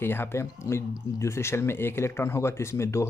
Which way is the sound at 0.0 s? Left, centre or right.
Left.